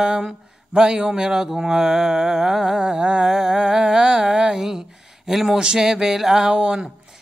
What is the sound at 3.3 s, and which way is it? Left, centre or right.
Humming, centre.